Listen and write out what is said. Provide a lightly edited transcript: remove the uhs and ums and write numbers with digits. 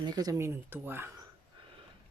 อันนี้ก็จะมีหนึ่งตัว